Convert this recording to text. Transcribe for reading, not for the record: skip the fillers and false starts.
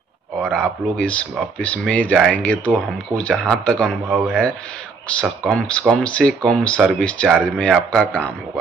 और आप लोग इस ऑफिस में जाएंगे तो हमको जहाँ तक अनुभव है कम से कम सर्विस चार्ज में आपका काम होगा।